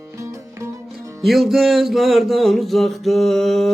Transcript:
Yıldızlardan uzakta.